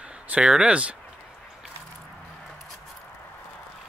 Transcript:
So here it is.